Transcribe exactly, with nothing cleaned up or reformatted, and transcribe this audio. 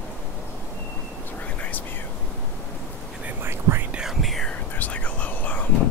It's a really nice view. And then like right down there, there's like a little um.